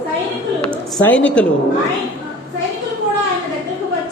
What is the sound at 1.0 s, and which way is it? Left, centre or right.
Speech, centre.